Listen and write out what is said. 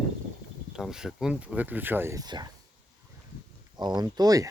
там секунд виключається. А он той.